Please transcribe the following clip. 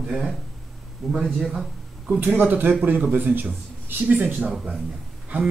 돼. 뭔 말인지 이해가? 그럼 둘이 갖다 더해버리니까 몇 센치요? 12cm 나올 거 아니냐. 한.